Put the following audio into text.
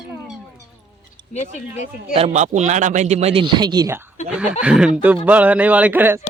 તાર બાપુ નાડા બાંધી બાંધીને થાકી રહ્યા, તું બળ નહીં વાળી કરે.